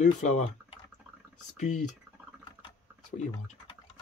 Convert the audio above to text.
Nuflower. Speed. That's what you want.